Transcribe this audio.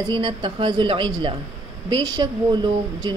इत्तख़ज़ुल इज्ला, बेशक वो लोग।